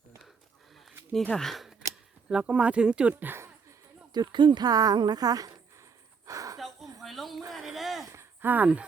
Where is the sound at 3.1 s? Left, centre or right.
Right.